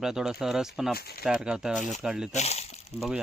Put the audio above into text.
आपल्याला थोडासा रस पण तयार करता येईल अलगद काढली तर. बघूया.